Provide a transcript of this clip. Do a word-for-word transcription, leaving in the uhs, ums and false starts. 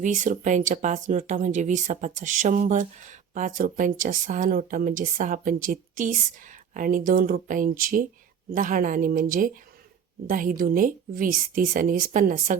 वीस रुपयांच्या पाच नोटा म्हणजे वीसा पाचा शंभर, पाच रुपयांच्या सहा नोटा म्हणजे सहा पंचे तीस आणि दोन रुपयांची दहा नाणी म्हणजे दहा दुने वीस, तीस आणि वीस पन्नास.